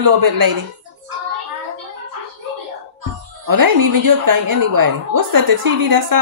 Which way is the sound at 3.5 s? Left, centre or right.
Right.